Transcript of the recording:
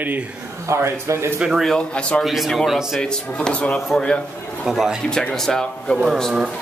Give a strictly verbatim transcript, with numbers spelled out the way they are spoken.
All right, it's been it's been real. I sorry we didn't do more updates. We'll put this one up for you. Bye bye. Keep checking us out. Go Blues.